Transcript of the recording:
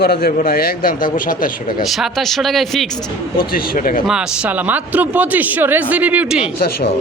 করা যাবে না, একদম থাকবো 2700 টাকা। 2700 টাকায় ফিক্সড। 2500 টাকা। মাশাআল্লাহ, মাত্র 2500 রেসিপি বিউটি। বাচ্চা সহ।